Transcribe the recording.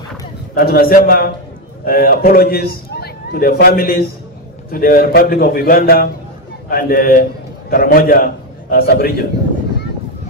Na tunasema apologies to the families, to the Republic of Uganda and Karamoja sub-region.